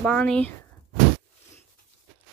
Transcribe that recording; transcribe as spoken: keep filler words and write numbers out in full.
Bonnie.